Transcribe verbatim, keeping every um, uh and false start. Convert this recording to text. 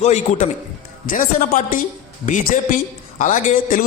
ఈ కూటమి Janasena party, BJP, అలాగే తెలుగు.